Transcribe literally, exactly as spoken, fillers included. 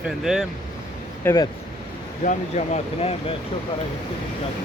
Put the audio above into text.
Efendim, evet, cami cemaatine ve çok hareketli bir cami.